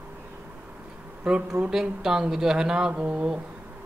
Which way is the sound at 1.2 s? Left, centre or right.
Centre.